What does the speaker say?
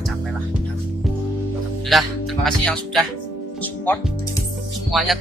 Tercapai lah. Alhamdulillah, terima kasih yang sudah support semuanya.